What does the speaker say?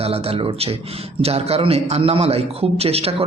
আলাদা লড়ছে, যার কারণে আন্নামালাই খুব চেষ্টা।